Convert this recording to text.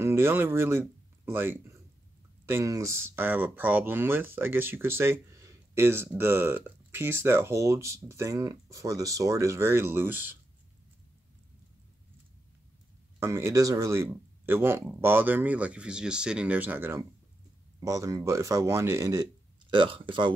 The only really, like, things I have a problem with, I guess you could say, is the piece that holds the thing for the sword is very loose. I mean, it doesn't really, it won't bother me. Like, if he's just sitting there, it's not gonna bother me. But if I wanted it, if I